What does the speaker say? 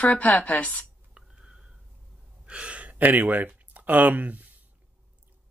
For a purpose. Anyway,